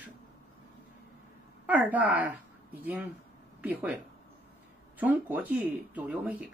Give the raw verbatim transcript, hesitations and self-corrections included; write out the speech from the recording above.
二十大已经闭会了，从国际主流媒体。